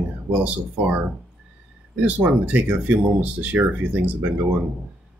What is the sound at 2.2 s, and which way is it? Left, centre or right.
Speech, right.